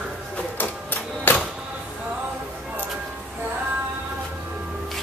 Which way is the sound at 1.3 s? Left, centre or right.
Left.